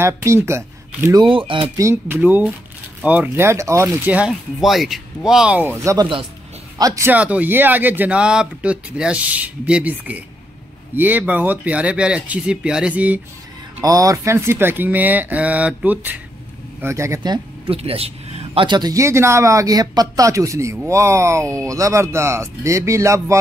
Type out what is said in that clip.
है pink, blue, pink, blue और red और नीचे है वाइट। वाह ज़बरदस्त। अच्छा तो ये आगे जनाब टूथब्रश बेबीज़ के, ये बहुत प्यारे प्यारे अच्छी सी प्यारे सी और फैंसी पैकिंग में टूथ क्या कहते हैं टूथब्रश। अच्छा तो ये जनाब आगे है पत्ता चूसनी। वाह ज़बरदस्त, बेबी लव।